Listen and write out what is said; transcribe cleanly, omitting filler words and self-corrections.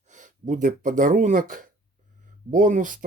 Буде подарунок, бонус.